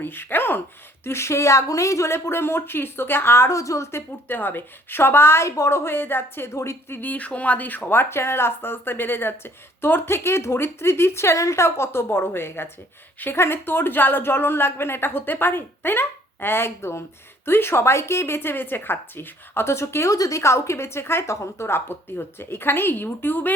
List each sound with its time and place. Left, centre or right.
0.0 s a woman's voice: left
1.0 s a woman's voice: left
4.3 s a woman's voice: left
20.1 s a woman's voice: left